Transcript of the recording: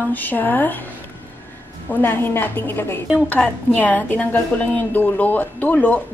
Lang siya. Unahin nating ilagay yung cut niya. Tinanggal ko lang yung dulo at dulo.